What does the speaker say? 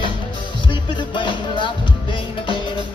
Sleep it away like a day.